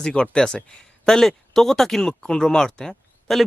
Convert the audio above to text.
করতে আছে, তাহলে তো কথা কিন কোন রমা অর্থে, হ্যাঁ? তাহলে।